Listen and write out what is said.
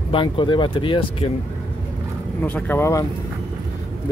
Banco de baterías que nos acababan.